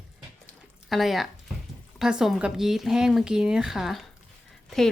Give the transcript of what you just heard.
อะไรอะผสมกับยีสต์แห้งเมื่อกี้นี้นะคะ เท